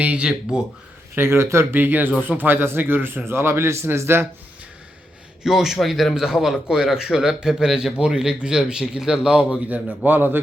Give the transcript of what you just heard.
Bu regülatör, bilginiz olsun, faydasını görürsünüz. Alabilirsiniz de. Yoğuşma giderimize havalık koyarak şöyle PPRC boru ile güzel bir şekilde lavabo giderine bağladık.